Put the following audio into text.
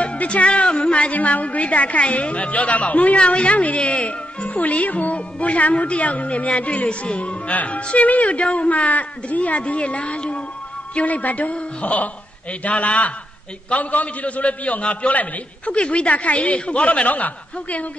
တခြားတော့မမှာချင်ပါဘူးဂွေးတာခရဲ့။ ပြောသားပါဦး။ မုံရွာကိုရောက်နေတဲ့ဟိုလီဟိုကိုလာမှုတယောက်နဲ့များတွေ့လို့ရှိရင်ရွှေမင်းယူတော့မှတတိယသေးရဲ့လားလို့ပြောလိုက်ပါတော့။ ဟောအေးဒါလား။ အေးကောင်းကောင်းပြီဒီလိုဆိုလဲပြီးတော့ငါပြောလိုက်မယ်လေ။ ဟုတ်ကဲ့ဂွေးတာခရဲ့။ ဟုတ်ကဲ့သွားတော့မယ်နော်ငါ။ ဟုတ်ကဲ့ဟုတ်ကဲ့။